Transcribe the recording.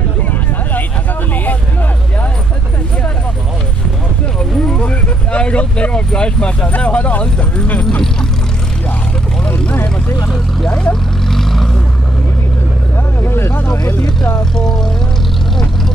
Jag har gått lägga upp gräsmattan. Det hade allt. Ja, ja. Jag vill bara få titta på.